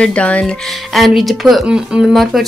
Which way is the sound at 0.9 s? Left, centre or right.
Centre.